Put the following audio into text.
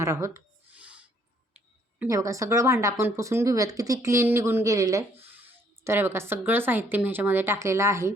आहोत. हे बघा, सगळं भांडं आपण पुसून घेऊयात, किती क्लीन निघून गेलेलं आहे. तर हे बघा, सगळं साहित्य मी ह्याच्यामध्ये टाकलेलं आहे.